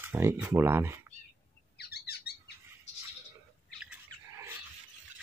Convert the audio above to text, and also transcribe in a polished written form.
Đấy, bộ lá này.